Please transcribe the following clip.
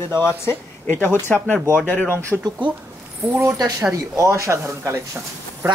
দেওয়া আছে। এটা হচ্ছে আপনার বর্ডারের অংশটুকু, পুরোটা শাড়ি অসাধারণ কালেকশন।